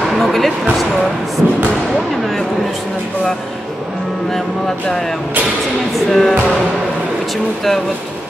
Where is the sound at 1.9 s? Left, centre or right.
Centre.